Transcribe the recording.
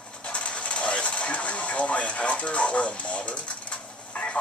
Alright, people can call me a hacker or a modder.